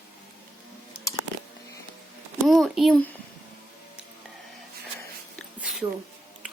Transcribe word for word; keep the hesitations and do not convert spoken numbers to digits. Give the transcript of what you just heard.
Ну и все.